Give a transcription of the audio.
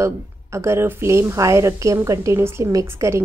अगर flame high रख के हम कंटिन्यूसली मिक्स करेंगे।